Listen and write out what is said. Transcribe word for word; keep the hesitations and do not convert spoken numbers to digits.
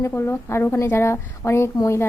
পড়লো। আর ওখানে যারা অনেক মহিলা।